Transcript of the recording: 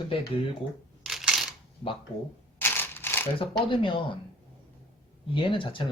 근데 늘고 맞고, 그래서 뻗으면 얘는 자체는.